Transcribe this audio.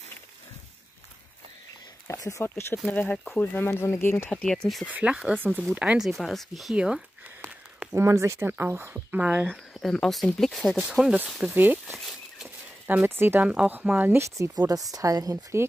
Ja, für Fortgeschrittene wäre halt cool, wenn man so eine Gegend hat, die jetzt nicht so flach ist und so gut einsehbar ist wie hier, wo man sich dann auch mal aus dem Blickfeld des Hundes bewegt, damit sie dann auch mal nicht sieht, wo das Teil hinfliegt.